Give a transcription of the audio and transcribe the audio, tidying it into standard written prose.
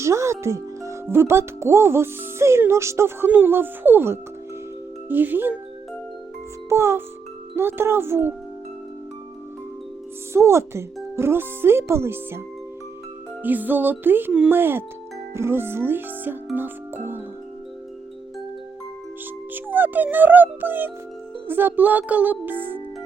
Жати випадково сильно штовхнула вулик, і він впав на траву. Соти розсипалися, і золотий мед розлився навколо. Що ти наробив? Заплакала Бз.